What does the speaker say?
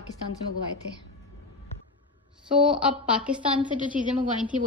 पाकिस्तान से मंगवाए थे। सो अब पाकिस्तान से जो चीज़ें मंगवाई थी वो।